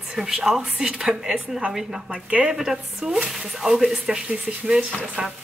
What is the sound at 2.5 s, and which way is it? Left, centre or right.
Speech, centre.